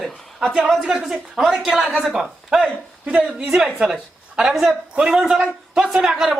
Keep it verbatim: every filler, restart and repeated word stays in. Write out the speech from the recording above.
আর তুই আমার জিজ্ঞেস করছিস, আমার কেলার কাছে কর। এই তুই তো ইজি বাইক চালাস, আর আমি যে পরিবহন চালাই, তোর সঙ্গে আকারে।